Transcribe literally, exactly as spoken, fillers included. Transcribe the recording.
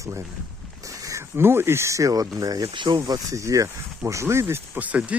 Рослини. Ну і ще одне, якщо у вас є можливість, посадіть.